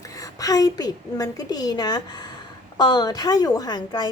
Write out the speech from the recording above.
ไพ่ปิดมันก็ดีนะ ถ้าอยู่ห่างไกล